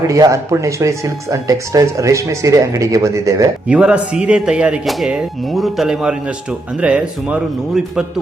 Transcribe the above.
ಅಂಗಡಿಯ Annapoorneshwari silks and textiles ರೇಷ್ಮೆ ಸೀರೆ ಅಂಗಡಿಗೆ ಬಂದಿದ್ದೇವೆ. ಇವರ ಸೀರೆ ತಯಾರಿಕೆಗೆ 3 ತಲೆಮಾರಿನಷ್ಟು, ಅಂದ್ರೆ ಸುಮಾರು 120.